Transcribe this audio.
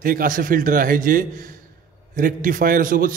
हे एक असं फिल्टर आहे जे रेक्टिफायरसोबत.